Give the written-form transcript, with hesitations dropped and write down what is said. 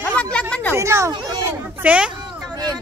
Malaglag man daw. Sino? Si?